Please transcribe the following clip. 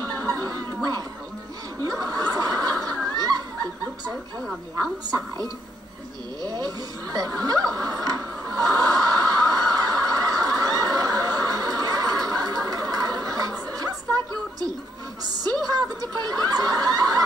Well, look at this apple. It looks okay on the outside. Yes, but look. That's just like your teeth. See how the decay gets in?